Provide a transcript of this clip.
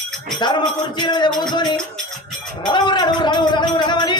ధర్మ కుర్చీల మీద కూర్చొని రడవు రడవు రడవు రడవు రడవని.